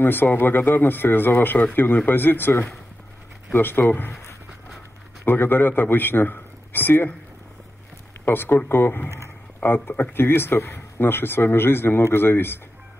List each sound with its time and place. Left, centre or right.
0.0 s speech: left
5.2 s a man's voice: left
8.3 s speech: left